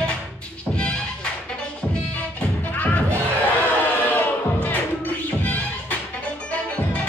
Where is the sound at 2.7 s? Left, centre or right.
Left.